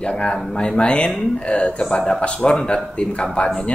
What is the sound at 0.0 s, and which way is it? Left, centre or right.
Speech, left.